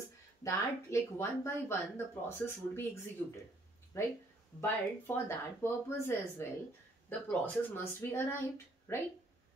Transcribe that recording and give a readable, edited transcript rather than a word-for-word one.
That like one by one the process would be executed, right? But for that purpose as well, the process must be arrived, right?